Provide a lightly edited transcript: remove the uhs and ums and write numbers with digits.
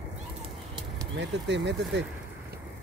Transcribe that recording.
Métete, métete.